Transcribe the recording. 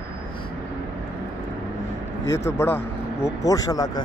ये तो बड़ा वो पोर्श इलाका।